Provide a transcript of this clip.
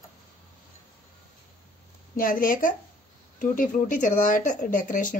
ഇനി അതിലേക്ക് tutti Frooti ചെറുതായിട്ട് ഡെക്കറേഷന്.